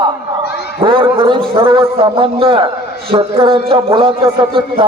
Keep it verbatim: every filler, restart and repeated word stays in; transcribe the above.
गोरगरीब सर्वसामान्य शेतकऱ्यांच्या मुलांच्यासाठी.